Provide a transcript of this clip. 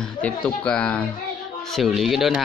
Tiếp tục xử lý cái đơn hàng.